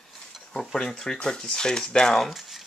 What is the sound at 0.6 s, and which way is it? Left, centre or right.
Speech, centre.